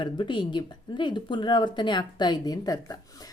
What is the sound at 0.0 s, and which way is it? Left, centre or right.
Speech, left.